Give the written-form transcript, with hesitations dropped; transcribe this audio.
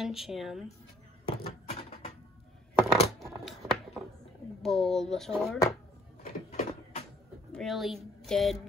Pancham. Bulbasaur. Really dead.